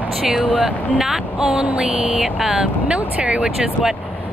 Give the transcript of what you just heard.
To not only military, which is what